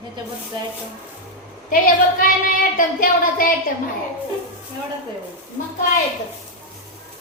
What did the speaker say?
ह्याच्याबद्दल आयटम. त्याच्यावर काय नाही ॲटम, तेवढाच ॲटम आहे. एवढाच आहे हो. मग काय तर.